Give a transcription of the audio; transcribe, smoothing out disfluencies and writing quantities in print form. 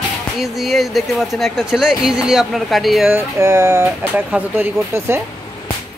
Easy দেখতে পাচ্ছেন একটা ছেলে ইজিলি আপনার কাটিয়ে একটা খাঁচা তৈরি করতেছে।